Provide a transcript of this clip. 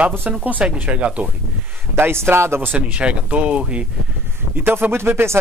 Você não consegue enxergar a torre. Da estrada você não enxerga a torre. Então foi muito bem pensado.